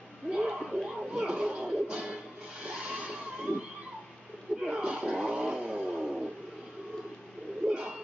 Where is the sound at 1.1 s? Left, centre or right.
Right.